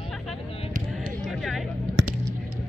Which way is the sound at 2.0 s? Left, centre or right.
Right.